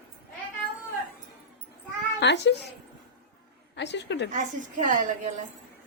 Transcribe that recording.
आशिष, आशिष कुठे? आशिष खेळायला गेलाय.